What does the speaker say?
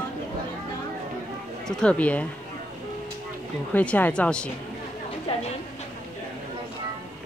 足特别，有火车的造型。